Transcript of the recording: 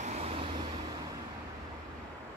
(no speech)